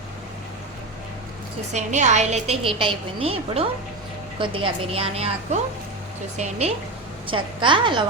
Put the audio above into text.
చూసేయండి, ఆయిల్ అయితే హీట్ అయిపోయింది. ఇప్పుడు కొద్దిగా బిర్యానీ ఆకు చూసేయండి, చెక్క, లవంగ.